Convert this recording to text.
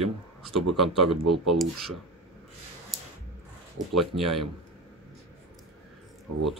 Чтобы контакт был получше. Уплотняем. Вот.